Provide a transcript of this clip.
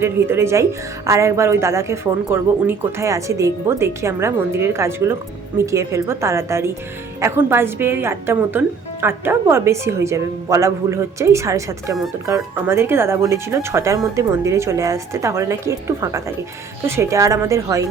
ভিতরে যাই আর একবার ওই দাদাকে ফোন করব, উনি কোথায় আছে দেখব, দেখে আমরা মন্দিরের কাজগুলো মিটিয়ে ফেলবো তাড়াতাড়ি। এখন বাজবে ওই 8টা মতন, 8টা বেশি হয়ে যাবে, বলা ভুল হচ্ছে, এই 7:30 মতন। কারণ আমাদেরকে দাদা বলেছিল 6টার মধ্যে মন্দিরে চলে আসতে, তাহলে নাকি একটু ফাঁকা থাকে। তো সেটা আর আমাদের হয়নি।